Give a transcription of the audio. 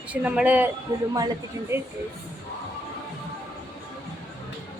പക്ഷെ നമ്മൾ ലുലു മാളിലെത്തിയിട്ടുണ്ട്.